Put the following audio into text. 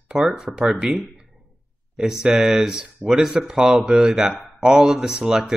part, for part B, it says, what is the probability that all of the selected